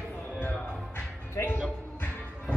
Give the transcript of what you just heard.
Okay. Yep.